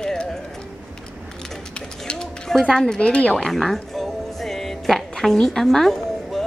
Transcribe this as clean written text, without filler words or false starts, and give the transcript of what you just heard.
Who's on the video, Emma? Is that Tiny Emma?